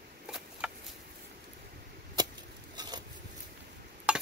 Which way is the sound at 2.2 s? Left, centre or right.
Centre.